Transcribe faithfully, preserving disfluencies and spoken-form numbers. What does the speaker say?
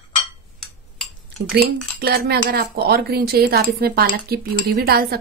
Green colour में अगर आपको और ग्रीन चाहिए तो आप इसमें पालक की प्यूरी भी डाल सकते।